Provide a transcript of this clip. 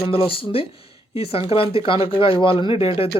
వస్తుంది. ఈ సంక్రాంతి కానుకగా ఇవ్వాలని డేట్ అయితే.